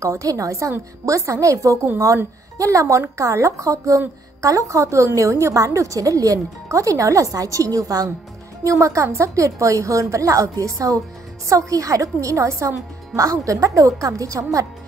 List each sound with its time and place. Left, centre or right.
0.0 s a woman's voice: right
8.6 s a woman's voice: right